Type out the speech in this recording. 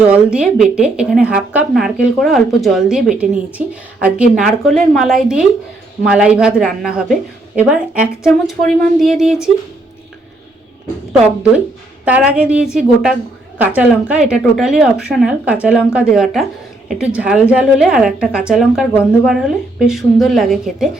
জল দিয়ে বেটে, এখানে হাফ কাপ নারকেল করে অল্প জল দিয়ে বেটে নিয়েছি। আজকে নারকেলের মালাই দিয়েই মালাই ভাত রান্না হবে। এবার 1 চামচ পরিমাণ দিয়ে দিয়েছি টক দই। তার আগে দিয়েছি গোটা কাঁচা লঙ্কা, এটা টোটালি অপশনাল কাঁচা লঙ্কা দেওয়াটা। একটু ঝাল ঝাল হলে আর একটা কাঁচা লঙ্কার গন্ধ বার হলে বেশ সুন্দর লাগে খেতে।